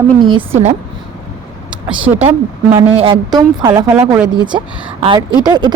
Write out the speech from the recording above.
আমি নিয়ে এসেছিলাম, সেটা মানে একদম ফালা ফালা করে দিয়েছে। আর এটা এটা।